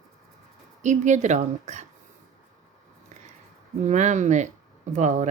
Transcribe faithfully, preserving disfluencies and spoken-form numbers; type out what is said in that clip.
I Biedronka. Mamy worek.